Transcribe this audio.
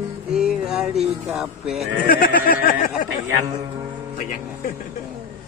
Lali kabeh. Teyang. Teyang.